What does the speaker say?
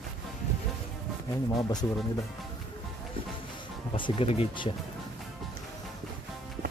Ayan yung mga basura nila. Nakasegregate siya.